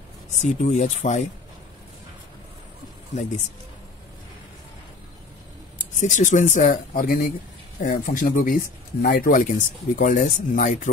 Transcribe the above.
C2H5, like this. Sixth students, organic functional group is nitroalkanes. We call it as nitro